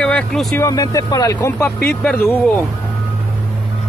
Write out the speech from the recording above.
Va exclusivamente para el compa Pete Verdugo.